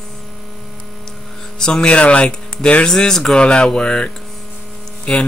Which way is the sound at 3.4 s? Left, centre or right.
Left.